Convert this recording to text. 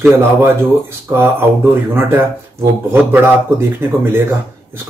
इसके अलावा जो इसका आउटडोर यूनिट है वो बहुत बड़ा आपको देखने को मिलेगा। इसका।